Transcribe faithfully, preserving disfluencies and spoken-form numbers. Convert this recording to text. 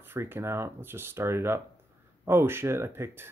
Freaking out. Let's just start it up. Oh shit, I picked.